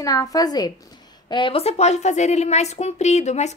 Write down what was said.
A fazer. Você pode fazer ele mais comprido, mas